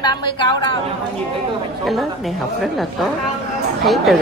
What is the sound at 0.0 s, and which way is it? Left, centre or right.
Speech, centre.